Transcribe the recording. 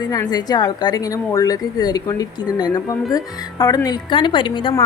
അതിനനുസരിച്ച് ആൾക്കാരിങ്ങനെ മുകളിലേക്ക് കയറിക്കൊണ്ടിരിക്കുന്നുണ്ടായിരുന്നു. അപ്പോൾ നമുക്ക് അവിടെ നിൽക്കാൻ പരിമിതം.